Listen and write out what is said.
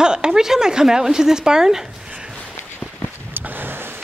Every time I come out into this barn,